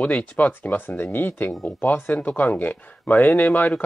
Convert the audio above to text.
で1%つきますんで2.5%還元。ANA マイル。